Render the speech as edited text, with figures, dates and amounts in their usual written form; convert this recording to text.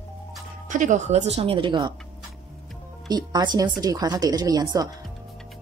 它这个盒子上面的这个 R704这一块，它给的这个颜色。